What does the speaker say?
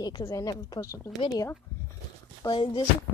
Because I never posted a video. But this.